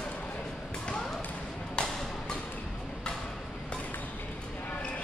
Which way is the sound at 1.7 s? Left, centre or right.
Centre.